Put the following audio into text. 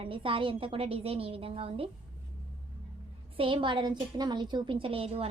అండి. సారీ అంతా కూడా డిజైన్ ఈ విధంగా ఉంది. సేమ్ బార్డర్ అని చెప్పినా మళ్ళీ చూపించలేదు.